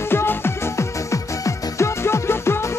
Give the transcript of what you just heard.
Jump. Jump, jump, jump, jump.